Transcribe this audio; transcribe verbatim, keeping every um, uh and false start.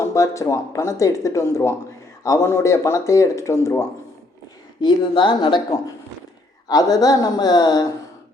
சம்பாரிச்சிருவான், பணத்தை எடுத்துகிட்டு வந்துடுவான், அவனுடைய பணத்தையே எடுத்துகிட்டு வந்துடுவான். இதுதான் நடக்கும். அதை தான் நம்ம.